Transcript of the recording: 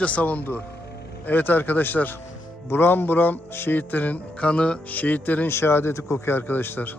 Savundu. Evet arkadaşlar, buram buram şehitlerin kanı, şehitlerin şehadeti kokuyor arkadaşlar.